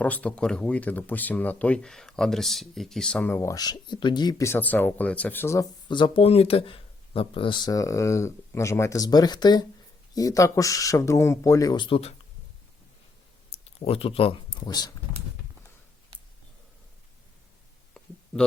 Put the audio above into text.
Просто коригуєте, допустимо, на той адрес, який саме ваш. І тоді, після цього, коли це все заповнюєте, нажимаєте "Зберегти". І також ще в другому полі ось тут, ось.